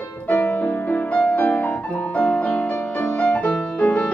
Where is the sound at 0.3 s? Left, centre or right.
Left.